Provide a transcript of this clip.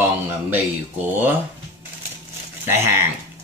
Còn mì của Đại Hàn.